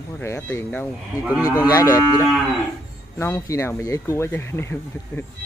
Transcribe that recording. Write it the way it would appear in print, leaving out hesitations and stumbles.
Không có rẻ tiền đâu, nhưng cũng như con gái đẹp vậy đó, nó không có khi nào mà dễ cua hết trơn anh em.